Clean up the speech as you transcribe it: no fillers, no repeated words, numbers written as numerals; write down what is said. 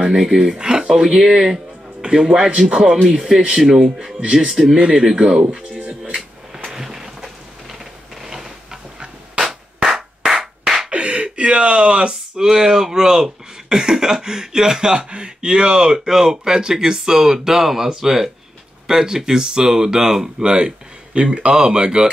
My nigga. Oh yeah? Then why'd you call me fictional just a minute ago? Yo, I swear, bro. Yeah, yo, Patrick is so dumb, I swear. Patrick is so dumb. Like, oh my god.